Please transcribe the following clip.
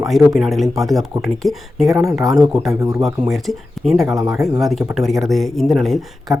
ஐரோப்பிய நாடுகளின் பாதுகாப்பு கூட்டணிக்கு நிகரான இராணுவ கூட்டமைப்பை உருவாக்கும் முயற்சி நீண்ட காலமாக விவாதிக்கப்பட்டு வருகிறது. இந்த நிலையில்.